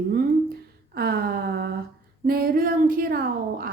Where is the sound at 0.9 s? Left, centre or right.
Right.